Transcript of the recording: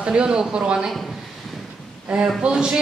Батальйону охорони.